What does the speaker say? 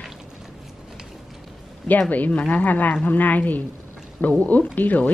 Gia vị mà Nathan làm hôm nay thì đủ ướp ký rưỡi.